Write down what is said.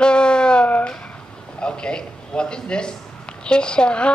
Okay, what is this? It's a